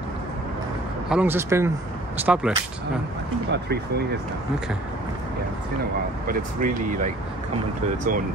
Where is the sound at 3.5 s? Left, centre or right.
Right.